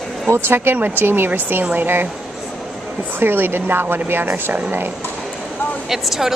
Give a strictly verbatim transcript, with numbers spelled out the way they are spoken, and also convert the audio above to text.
We'll check in with Jamie Racine later, who clearly did not want to be on our show tonight. It's totally.